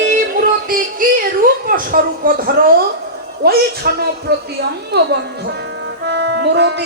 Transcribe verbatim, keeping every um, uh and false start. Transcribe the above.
মূরতি কি রূপ স্বরূপ ধর, ওই ছন প্রতি অঙ্গবন্ধ। মূরতি।